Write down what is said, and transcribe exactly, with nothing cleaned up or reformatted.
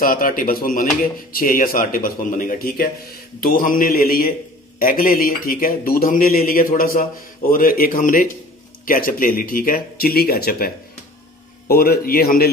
सात आठ table spoon बनेंगे, छह या सात टेबल स्पून बनेगा, ठीक है। दो हमने ले लिए एग ले लिए, ठीक है। दूध हमने ले लिया थोड़ा सा, और एक हमने केचप ले ली, ठीक है, चिल्ली केचप है। और ये हमने।